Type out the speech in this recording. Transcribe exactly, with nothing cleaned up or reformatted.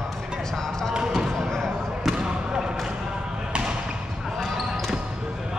随便杀，杀就无所谓。